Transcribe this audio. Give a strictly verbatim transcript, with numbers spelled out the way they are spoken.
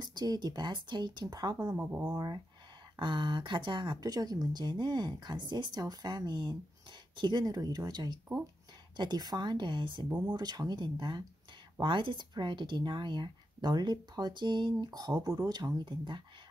Devastating problem of all. 아, 가장 압도적인 문제는 consist of famine, 기근으로 이루어져 있고, 자, defined as, 뭐뭐로 정의된다. Widespread denial, 널리 퍼진 거부로 정의된다.